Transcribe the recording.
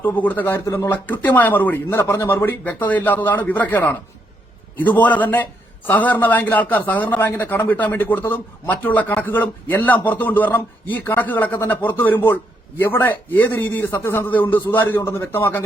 Laptop കൊടുത്ത കാര്യത്തിലെന്നുള്ള കൃത്യമായ മറുപടി. ഇന്നലെ പറഞ്ഞ മറുപടി വ്യക്തതയില്ലാത്തതാണ്, വിവരക്കേടാണ്. ഇതുപോലെ തന്നെ സഹകരണ ബാങ്കിലെ ആൾക്കാർ സഹകരണ ബാങ്കിന്റെ കടം വീട്ടാൻ വേണ്ടി കൊടുത്തതും മറ്റുള്ള കണക്കുകളും എല്ലാം പുറത്തു കൊണ്ടുവരണം. ഈ കണക്കുകളൊക്കെ തന്നെ പുറത്തു വരുമ്പോൾ എവിടെ ഏത് രീതിയിൽ സത്യസന്ധതയുണ്ട്, സുതാര്യതയുണ്ടെന്ന് വ്യക്തമാക്കാൻ.